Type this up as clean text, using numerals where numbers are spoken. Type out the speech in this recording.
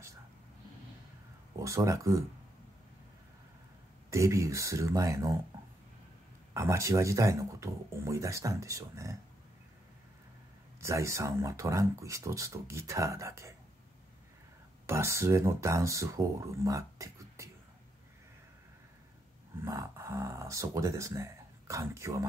した。おそらくデビューする前のアマチュア時代のことを思い出したんでしょうね。財産はトランク一つとギターだけ。バスへのダンスホール待ってくっていう。まあ、そこでですね、感極ま